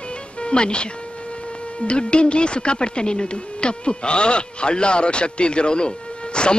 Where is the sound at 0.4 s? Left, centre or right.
Left.